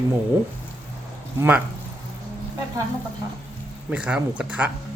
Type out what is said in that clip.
หมู หมัก แม่พัดหมูกระทะ ไม่ค้าหมูกระทะ